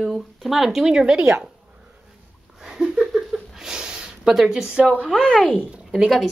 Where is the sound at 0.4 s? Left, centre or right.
Centre.